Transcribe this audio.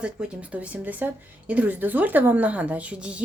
Потім 180. І, друзі, дозвольте вам нагадати, що дієта